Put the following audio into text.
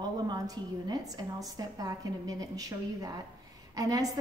Lamonte units, and I'll step back in a minute and show you that. And as